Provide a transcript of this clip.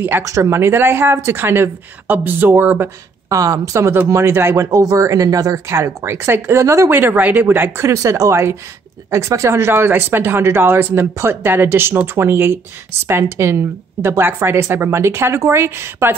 The extra money that I have to kind of absorb some of the money that I went over in another category. Because another way to write it would, I could have said, oh, I expected $100, I spent $100, and then put that additional 28 spent in the Black Friday, Cyber Monday category. But I